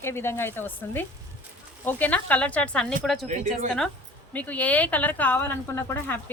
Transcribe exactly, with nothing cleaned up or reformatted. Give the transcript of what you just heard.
ఒకే విధంగా అయితే వస్తుంది, ఓకేనా? కలర్ చార్ట్స్ అన్ని కూడా చూపించేస్తాను మీకు. ఏ కలర్ కావాలనుకున్నా కూడా హ్యాపీ.